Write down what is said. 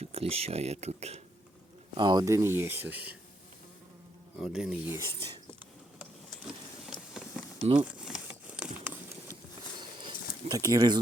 Кліща я тут. А, один є ось. Один є. Ну, такий результат.